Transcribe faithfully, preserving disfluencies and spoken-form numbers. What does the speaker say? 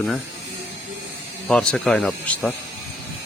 Parça kaynatmışlar.